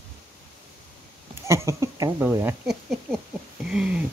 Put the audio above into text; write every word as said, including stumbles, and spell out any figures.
Cắn tôi hả?